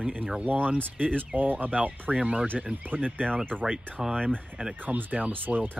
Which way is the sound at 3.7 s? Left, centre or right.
Centre.